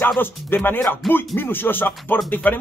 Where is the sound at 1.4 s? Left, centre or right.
Left.